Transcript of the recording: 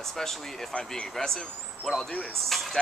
Especially if I'm being aggressive, what I'll do is step.